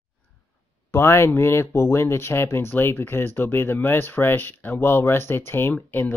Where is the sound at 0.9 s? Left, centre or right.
Left.